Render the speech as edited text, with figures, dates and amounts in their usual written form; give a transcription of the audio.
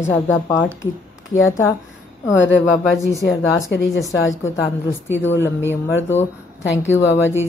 साहब का पाठ किया था और बाबा जी से अरदास करी जसराज को तंदुरुस्ती दो, लंबी उम्र दो। Thank you Baba ji.